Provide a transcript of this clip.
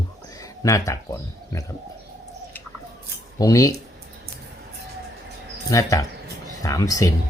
หน้าตักก่อนนะครับ ตรงนี้ หน้าตัก3 เซน